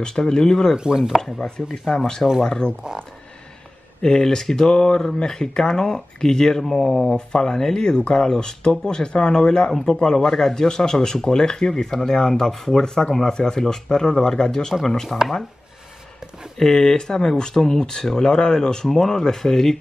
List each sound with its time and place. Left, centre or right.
0.0 s speech: centre
0.7 s chopping: centre
1.2 s speech: centre
4.0 s speech: centre
7.2 s speech: centre
16.5 s speech: centre